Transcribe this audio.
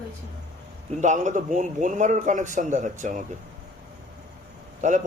কিন্তু আমাকে তো বোন ম্যারোর কানেকশন দেখাচ্ছে আমাকে। তাহলে।